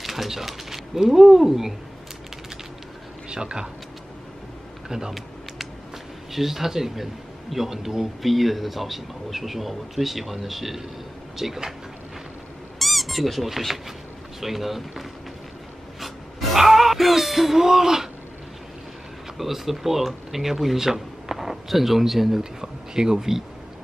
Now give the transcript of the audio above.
看一下，哦，小卡，看到吗？其实它这里面有很多 V 的这个造型嘛。我说实话，我最喜欢的是这个，这个是我最喜欢的。所以呢，啊，被我撕破了，被我撕破了，它应该不影响吧？正中间这个地方贴个 V。